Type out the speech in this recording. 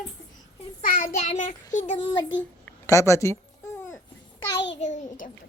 पावड्यानं. काय पाहती? काय?